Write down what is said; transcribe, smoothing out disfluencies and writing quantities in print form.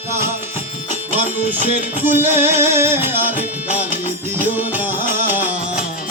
মানুষের কুলে আর কালি দিও না।